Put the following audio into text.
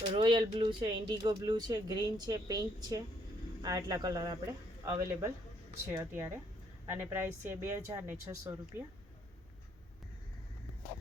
Royal blue છે, Indigo blue છે, green છે, પિંક છે. આ આટલા કલર આપણે અવેલેબલ છે અત્યારે અને પ્રાઇસ છે 2600 રૂપિયા.